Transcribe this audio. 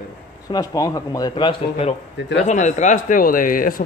Es una esponja como de trastes, pero ¿De puede ser una de traste o de eso.